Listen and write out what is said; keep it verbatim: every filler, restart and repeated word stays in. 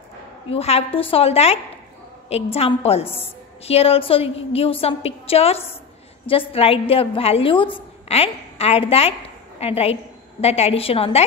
You have to solve that examples. Here also you give some pictures, just write their values and add that and write that addition on that.